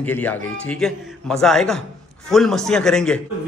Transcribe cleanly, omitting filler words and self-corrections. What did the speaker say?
के लिए आ गई, ठीक है, मजा आएगा, फुल मस्तियां करेंगे।